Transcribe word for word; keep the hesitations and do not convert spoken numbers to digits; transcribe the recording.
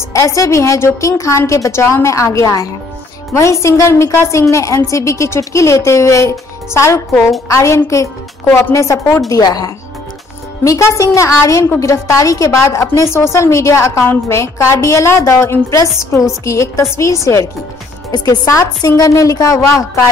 ऐसे भी हैं जो किंग खान के बचाव में आगे आए हैं। वहीं सिंगर मीका सिंह ने एनसीबी की चुटकी लेते हुए शाहरुख को आर्यन के को अपने सपोर्ट दिया है। मीका सिंह ने आर्यन को गिरफ्तारी के बाद अपने social media account में Cordelia the impress cruise की एक तस्वीर शेयर की। इसके साथ सिंगर ने लिखा, वाह।